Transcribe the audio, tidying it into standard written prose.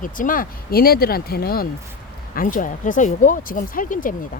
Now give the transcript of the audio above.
겠지만 얘네들한테는 안 좋아요. 그래서 요거 지금 살균제입니다.